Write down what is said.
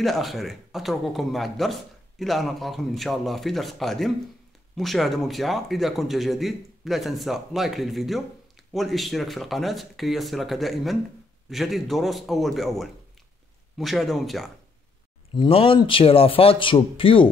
إلى آخره. أترككم مع الدرس إلى أن ألقاكم إن شاء الله في درس قادم. مشاهدة ممتعة. إذا كنت جديد لا تنسى لايك للفيديو والاشتراك في القناة كي يصلك دائما جديد دروس أول بأول. مشاهدة ممتعة. Non ce la faccio più.